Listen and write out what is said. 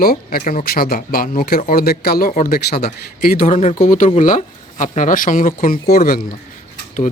একটা নখ সাদা, বা নখের অর্ধেক কালো অর্ধেক সাদা, এই ধরনের কবুতরগুলা আপনারা সংরক্ষণ করবেন না। তো।